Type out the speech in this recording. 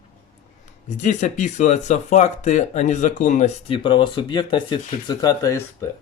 Здесь описываются факты о незаконности правосубъектности ТЦК та СП.